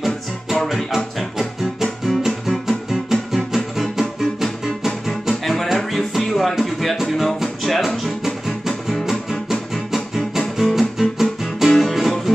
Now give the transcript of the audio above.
But it's already up-tempo. And whenever you feel like you get, you know, challenged, you go to